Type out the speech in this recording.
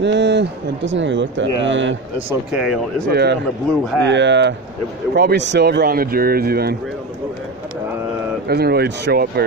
It doesn't really look that. Yeah, it's okay. It's okay on the blue hat. Yeah. Probably silver on the jersey then. Red on the blue hat. Doesn't really show up very